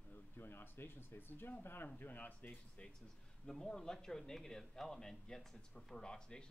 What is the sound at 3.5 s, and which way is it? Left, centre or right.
Speech, centre.